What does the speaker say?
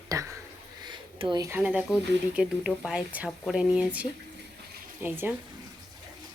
তো এখানে দেখো দুদিকে দুটো পায়ের ছাপ করে নিয়েছি, এই যে।